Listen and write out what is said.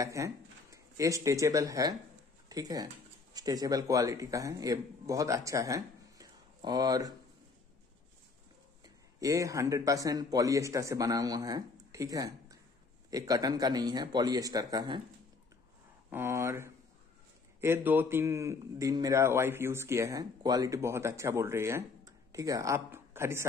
है। ये स्ट्रेचेबल है, ठीक है, स्ट्रेचेबल क्वालिटी का है, ये बहुत अच्छा है। और ये 100% पॉलिएस्टर से बना हुआ है, ठीक है, ये कॉटन का नहीं है, पॉलिएस्टर का है। और ये 2-3 दिन मेरा वाइफ यूज़ किया है, क्वालिटी बहुत अच्छा बोल रही है, ठीक है। आप खरीद।